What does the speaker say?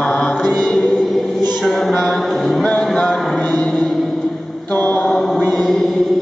Marie, chemin qui mène à lui, ton oui.